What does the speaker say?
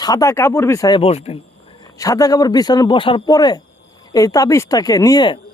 সাদা কাপড় বিছায় বসবেন। সাদা কাপড় বিছানো বসার পরে এই তাবিজটাকে নিয়ে।